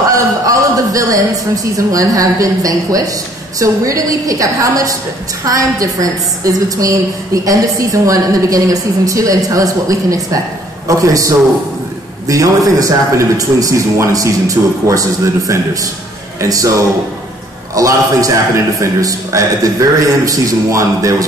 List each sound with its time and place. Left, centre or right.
0.1 s a man's voice: right
17.7 s a man's voice: right